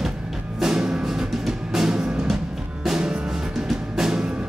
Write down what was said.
(no speech)